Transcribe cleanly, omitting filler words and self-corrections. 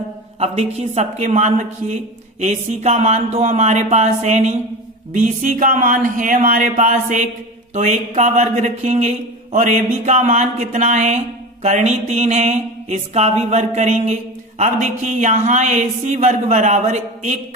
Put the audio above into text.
अब देखिए सबके मान रखिए, AC का मान तो हमारे पास है नहीं, BC का मान है हमारे पास 1, तो 1 का वर्ग रखेंगे, और AB का मान कितना है, करणी 3 है, इसका भी वर्ग करेंगे। अब देखिए यहाँ AC वर्ग बराबर 1।